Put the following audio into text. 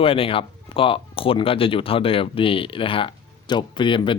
ด้วยนะครับ ก็คนก็จะอยู่เท่าเดิมนี่นะฮะจบเรียนเป็น